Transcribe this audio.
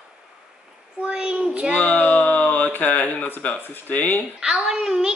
Green jelly. Whoa, okay, I think that's about 15. I want to mix.